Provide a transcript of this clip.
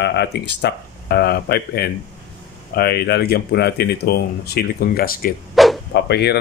Ating stock pipe end ay lalagyan po natin itong silicone gasket. Papahiran.